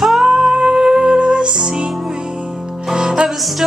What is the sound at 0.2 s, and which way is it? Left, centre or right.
Music, right.